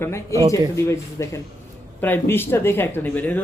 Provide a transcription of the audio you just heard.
নাই। এই যে একটা ডিভাইস আছে দেখেন, প্রায় 20টা দেখে একটা নেবেন।